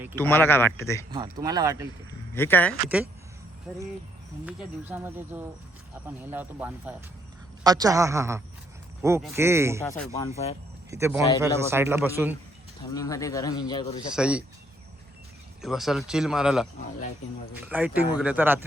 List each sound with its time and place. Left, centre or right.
0.2 s speech: centre
1.1 s a man's voice: centre
2.3 s a man's voice: centre
10.2 s speech: left
10.9 s a man's voice: centre
12.9 s speech: centre
14.1 s speech: centre
15.6 s a man's voice: centre